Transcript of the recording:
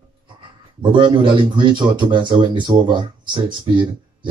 But Bermuda Link reach out to me and say when this over, set speed.